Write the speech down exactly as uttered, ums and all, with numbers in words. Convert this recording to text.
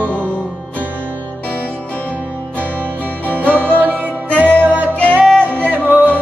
どこに手を分けても。